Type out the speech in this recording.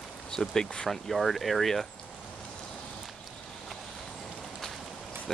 It's a big front yard area.